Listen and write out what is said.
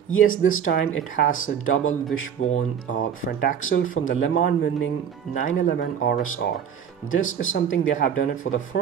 Yes, this time it has a double wishbone front axle from the Le Mans winning 911 RSR. This is something they have done it for the